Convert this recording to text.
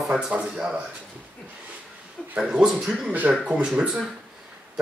Fall 20 Jahre alt. Bei dem großen Typen mit der komischen Mütze,